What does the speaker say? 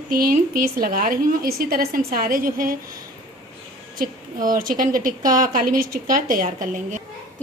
3 piece लगा रही हूँ। इसी तरह से हम सारे जो है और चिकन का टिक्का, काली मिर्च टिक्का तैयार कर लेंगे। तो।